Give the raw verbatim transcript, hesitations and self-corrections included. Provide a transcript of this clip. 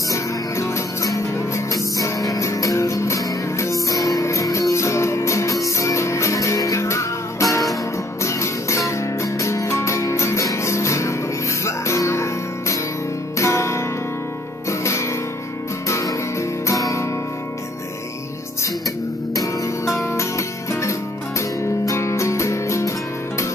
And eighty-two.